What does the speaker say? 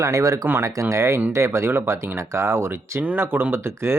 அனைவருக்கும் வணக்கங்க. இன்றைய பதிவில் பார்த்தீங்கன்னாக்கா, ஒரு சின்ன குடும்பத்துக்கு